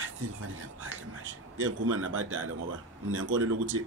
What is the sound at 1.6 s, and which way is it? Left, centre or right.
A man's voice, right.